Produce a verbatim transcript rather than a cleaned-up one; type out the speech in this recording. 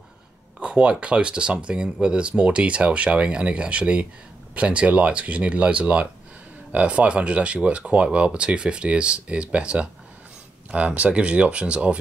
quite close to something where there's more detail showing, and it actually plenty of lights, because you need loads of light. Uh, five hundred actually works quite well, but two fifty is, is better. Um, so it gives you the options of